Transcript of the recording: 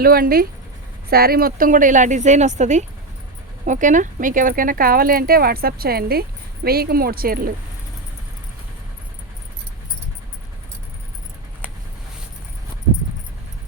అండి. శారీ మొత్తం కూడా ఇలా డిజైన్ వస్తుంది. ఓకేనా? మీకు ఎవరికైనా కావాలి అంటే వాట్సాప్ చేయండి. 1000కి 3 చీరలు.